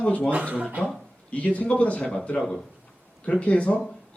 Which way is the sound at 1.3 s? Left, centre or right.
Left.